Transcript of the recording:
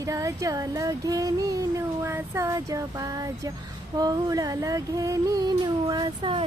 ରଜ ଘେନି ନୂଆ ସଜବାଜ, ବଉଳ ଘେନି ନୂଆ।